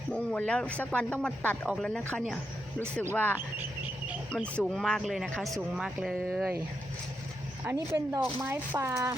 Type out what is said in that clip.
มุงหมดแล้วสักวันต้องมาตัดออกแล้วนะคะ เนี่ยรู้สึกว่า มันสูงมากเลยนะคะ สูงมากเลย อันนี้เป็นดอกไม้ป่า